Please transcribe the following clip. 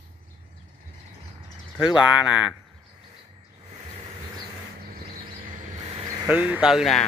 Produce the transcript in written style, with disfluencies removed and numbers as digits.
Thứ ba nè. Thứ tư nè.